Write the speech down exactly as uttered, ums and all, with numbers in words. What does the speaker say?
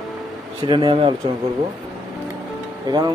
সেটা নিয়ে আমি আলোচনা করব। এখানে।